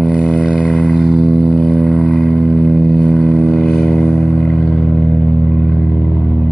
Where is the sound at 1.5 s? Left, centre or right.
Centre.